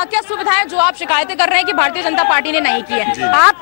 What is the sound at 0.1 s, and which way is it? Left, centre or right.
A man's voice, centre.